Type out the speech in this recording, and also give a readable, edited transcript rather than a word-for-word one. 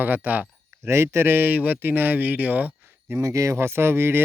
ಸ್ವಾಗತ. ರೈತರೇ, ಇವತ್ತಿನ ವಿಡಿಯೋ ನಿಮಗೆ ಹೊಸ ವಿಡಿಯೋ.